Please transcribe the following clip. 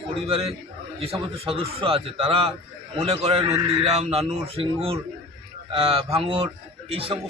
পরিবারে যে সমস্ত সদস্য আছে তারা মনে করে নন্দীগ্রাম, নানুর, সিঙ্গুর, ভাঙড় এই সমস্ত।